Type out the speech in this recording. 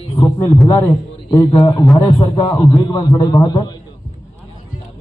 स्वप्नील भिलारे एक वाऱ्यासारखा वेगवान चढाई पाहतो.